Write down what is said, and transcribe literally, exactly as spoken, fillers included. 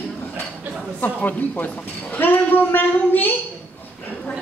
Pas du poisson. Un bon marronnier.